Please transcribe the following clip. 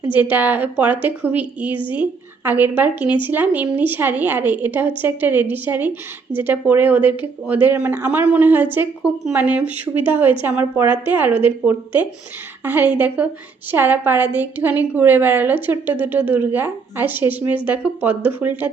যেটা পরাতে খুবই ইজি। আগের বার কিনেছিলাম এমনি শাড়ি, আর এটা হচ্ছে একটা রেডি শাড়ি, যেটা পরে ওদের মানে আমার মনে হয়েছে খুব মানে সুবিধা হয়েছে আমার পরাতে আর ওদের পরতে। আর এই দেখো সারা পাড়া দিয়ে একটুখানি ঘুরে বেড়ালো ছোট্ট দুটো দুর্গা। আর শেষমেশ দেখো পদ্ম ফুলটা।